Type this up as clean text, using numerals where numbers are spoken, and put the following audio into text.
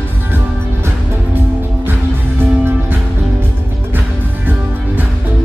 (no speech)